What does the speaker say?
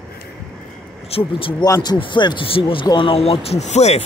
Trooping to 125 to see what's going on 125.